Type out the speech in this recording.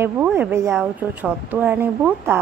ଏବେ ଯାଉଛୁ ଛତୁ ଆଣିବୁ। ତା।